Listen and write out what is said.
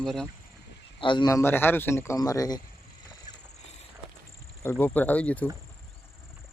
બરાબર. આજમાં અમારે સારું છે ને કે અમારે કાલ બપોરે આવી ગયું હતું.